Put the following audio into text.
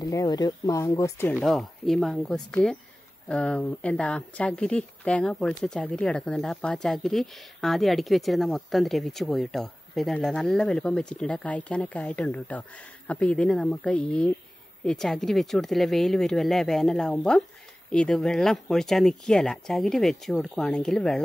ഇതിലെ ഒരു മാങ്കോസ്റ്റ് ഉണ്ടോ? ഈ മാങ്കോസ്റ്റ് എന്താ ചകിരി, തേങ്ങ പൊളിച്ച് ചകിരി കിടക്കുന്നുണ്ട്. അപ്പോൾ ആ ചകിരി ആദ്യം അടുക്കി വെച്ചിരുന്ന മൊത്തം ദ്രവിച്ചു പോയി കേട്ടോ. അപ്പോൾ ഇതുണ്ടല്ലോ, നല്ല വലുപ്പം വെച്ചിട്ടുണ്ട്, കായ്ക്കാനൊക്കെ ആയിട്ടുണ്ട് കേട്ടോ. അപ്പോൾ ഇതിന് നമുക്ക് ഈ ചകിരി വെച്ച് കൊടുത്തില്ലേ, വെയിൽ വരുമല്ലേ വേനലാവുമ്പം ഇത് വെള്ളം ഒഴിച്ചാൽ നിൽക്കുകയല്ല. ചകിരി വെച്ച് കൊടുക്കുകയാണെങ്കിൽ വെള്ളം.